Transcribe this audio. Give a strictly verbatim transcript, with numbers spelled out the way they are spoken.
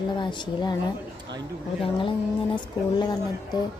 വാശിയിലാണ്. അപ്പോൾ ഞങ്ങളിങ്ങനെ സ്കൂളിൽ വന്നിട്ട്.